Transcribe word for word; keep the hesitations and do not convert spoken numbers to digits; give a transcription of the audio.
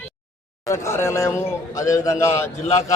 కార్యాలయము, అదేవిధంగా జిల్లా.